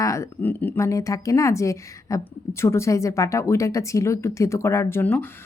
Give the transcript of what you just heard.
মানে থাকে না যে ছোটো সাইজের পাটা, ওইটা একটা ছিল একটু থেতো করার জন্য।